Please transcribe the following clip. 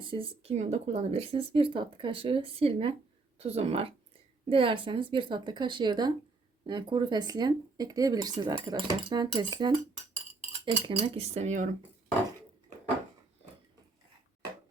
Siz kimyon da kullanabilirsiniz. Bir tatlı kaşığı silme tuzum var. Dilerseniz bir tatlı kaşığı da kuru fesleğen ekleyebilirsiniz arkadaşlar. Ben fesleğen eklemek istemiyorum.